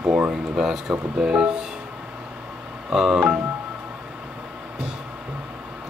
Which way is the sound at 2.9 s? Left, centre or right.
Centre.